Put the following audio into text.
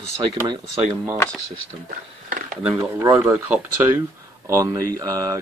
The Sega Master System. And then we've got RoboCop 2 on the